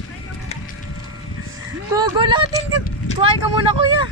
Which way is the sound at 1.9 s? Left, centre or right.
Centre.